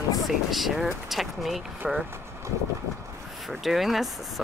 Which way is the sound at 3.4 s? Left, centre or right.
Centre.